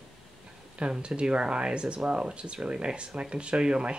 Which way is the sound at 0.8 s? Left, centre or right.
Right.